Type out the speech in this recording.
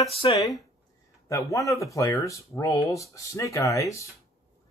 Let's say that one of the players rolls snake eyes.